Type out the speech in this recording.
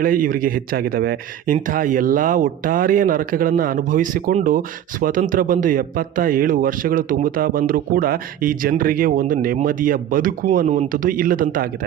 ಇವರಿಗೆ ಹೆಚ್ಚಾಗಿದ್ದಾವೆ. ಇಂತಹ ಎಲ್ಲ ಒಟ್ಟಾರೆಯ ನರಕಗಳನ್ನು ಅನುಭವಿಸಿಕೊಂಡು ಸ್ವತಂತ್ರ ಬಂದು 77 ವರ್ಷಗಳು ತುಂಬುತ್ತಾ ಬಂದರೂ ಕೂಡ ಈ ಜನರಿಗೆ ಒಂದು ನೆಮ್ಮದಿಯ ಬದುಕು ಅನ್ನುವಂಥದ್ದು ಇಲ್ಲದಂತಾಗಿದೆ.